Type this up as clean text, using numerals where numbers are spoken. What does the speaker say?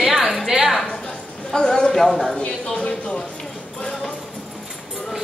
这样这样。他的那个比较难。又多又多。